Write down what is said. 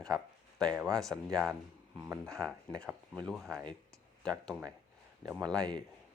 นะครับ แต่ว่าสัญญาณมันหายนะครับ ไม่รู้หายจากตรงไหน เดี๋ยวมาไล่